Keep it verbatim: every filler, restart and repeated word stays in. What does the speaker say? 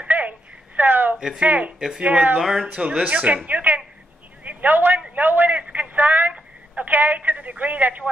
Thing. So If you- hey, if you would learn to listen. you, You can, you can. No one, no one is concerned. Okay, to the degree that you want.